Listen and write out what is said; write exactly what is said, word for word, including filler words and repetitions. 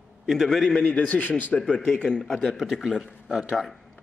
In the very many decisions that were taken at that particular uh, time.